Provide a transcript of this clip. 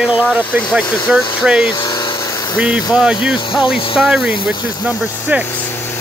In a lot of things like dessert trays, we've used polystyrene, which is number 6.